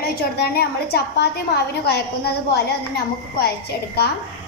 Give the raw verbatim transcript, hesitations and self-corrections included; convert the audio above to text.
ഒഴിച്ചു കൊടുത്താണ്ട് നമ്മൾ ചപ്പാത്തി മാവിന് കുഴക്കുന്നത് പോലെ ഒന്ന് നമുക്ക് കുഴച്ചെടുക്കാം.